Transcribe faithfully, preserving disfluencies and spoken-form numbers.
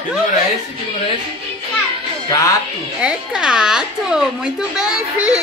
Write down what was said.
Que número é esse? Que número é esse? Gato. Gato. É gato. Muito bem, filho.